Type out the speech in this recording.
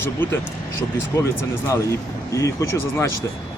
Бути, щоб військові це не знали. І хочу зазначити,